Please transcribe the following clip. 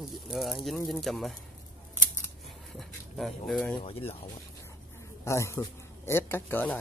Được rồi, dính chùm rồi. Được rồi. Dính lộ á. Ép cắt cỡ này.